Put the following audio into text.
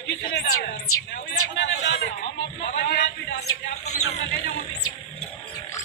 किसने डाला? मैंने डाला। हम अपना।